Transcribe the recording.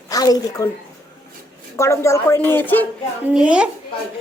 আর এই দেখুন গরম জল করে নিয়েছি, নিয়ে।